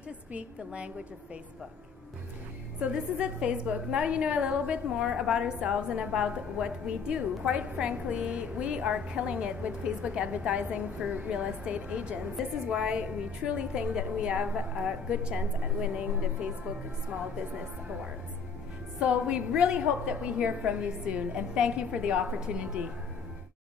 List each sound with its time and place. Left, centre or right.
0.3 s a woman's voice: right
2.9 s a woman's voice: right
18.9 s a woman's voice: right